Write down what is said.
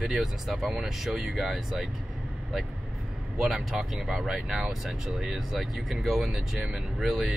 Videos and stuff, I want to show you guys like what I'm talking about right now essentially is like you can go in the gym and really